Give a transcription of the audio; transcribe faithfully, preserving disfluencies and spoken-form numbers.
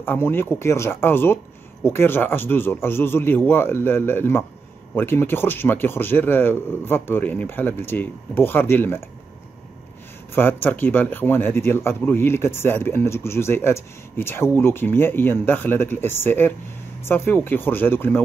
الامونياك وكيرجع ازوت وكيرجع إتش تو أو. إتش تو أو اللي هو الماء، ولكن ما كيخرجش ماء، كيخرج غير vapeur، يعني بحال قلتي بخار ديال الماء. فهاد التركيبة الاخوان هذه ديال ال AdBlue هي اللي كتساعد بان دوك الجزيئات يتحولوا كيميائيا داخل هذاك ال SCR، صافي، وكيخرج هذوك المواد.